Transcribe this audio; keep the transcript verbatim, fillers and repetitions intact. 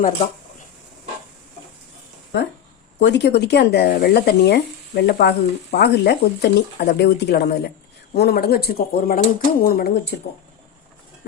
மாதிரி தான். இப்போ கொதிக்க கொதிக்க அந்த வெள்ளை தண்ணியை, வெள்ளை பாகு, பாகு இல்லை, கொதி தண்ணி, அதை அப்படியே ஊற்றிக்கலாம். நம்ம அதில் மூணு மடங்கு வச்சுருக்கோம். ஒரு மடங்குக்கு மூணு மடங்கு வச்சுருக்கோம்.